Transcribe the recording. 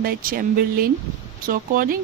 By Chamberlain. So according